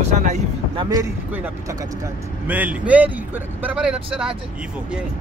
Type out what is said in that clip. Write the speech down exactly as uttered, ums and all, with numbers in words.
Sana hivi na meli ilikuwa inapita katikati. Meli. Meli ilikuwa barabara inatoshana aje? Hivyo. Yeah.